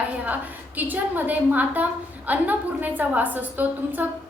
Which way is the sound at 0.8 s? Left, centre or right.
Right.